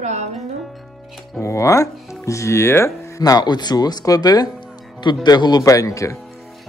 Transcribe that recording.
Правильно. О, є. На оцю склади. Тут де голубеньке.